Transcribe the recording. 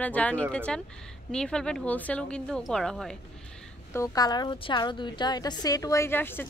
যারা নিতে চান নিয়ে ফেলবেন, হোলসেলও কিন্তু করা হয়। তো কালার হচ্ছে আরো দুইটা, এটা সেট ওয়াইজ আসছে।